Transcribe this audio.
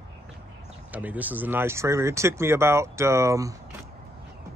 I mean, this is a nice trailer. It took me about